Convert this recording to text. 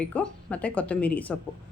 ಮತ್ತು ಕೊತ್ತಂಬರಿ ಸೊಪ್ಪು.